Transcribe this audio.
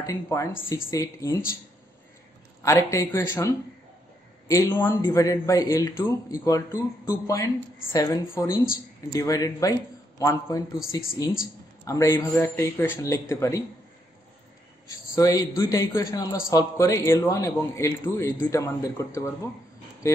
13.68 inch. আরেকটা equation L1 divided by L2 equal to 2.74 inch divided by 1.26 inch. আমরা এইভাবে একটা ইকুয়েশন লিখতে পারি। সো এই দুইটা ইকুয়েশন আমরা সলভ করে L1 এবং L2 এই দুইটা মান বের করতে পারবো। তো।